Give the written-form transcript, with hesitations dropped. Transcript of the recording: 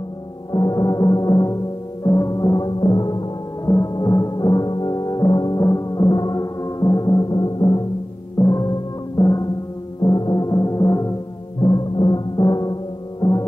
(no speech)